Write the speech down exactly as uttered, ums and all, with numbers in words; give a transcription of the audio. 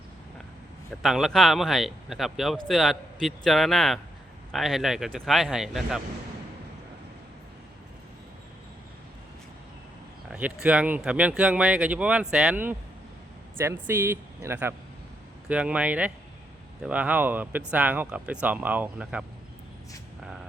อ่าจะตั้งราคามาให้นะครับ เดี๋ยวเสื้อพิจารณาขายให้ได้ก็จะขายให้นะครับ อ่าเฮ็ดเครื่องถ้าแม่นเครื่องใหม่ก็อยู่ประมาณแสน แสนสี่นะครับ เครื่องใหม่เด้ แต่ว่าเฮาเป็นสร้างเฮากลับไปซ่อมเอานะครับ อ่า